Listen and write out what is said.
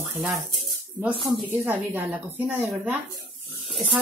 Congelar. No os compliquéis la vida. La cocina de verdad es